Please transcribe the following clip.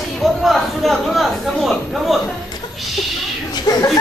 От вас сюди, до нас, come on, come on.